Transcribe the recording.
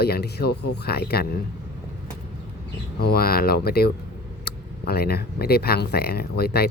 อย่างที่เขาขายกัน เพราะว่าเราไม่ได้ อะไรนะ ไม่ได้พรางแสงไว้ใต้